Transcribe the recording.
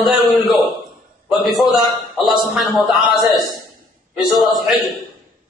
There we will go. But before that, Allah subhanahu wa ta'ala says in Surah Al-Hijr,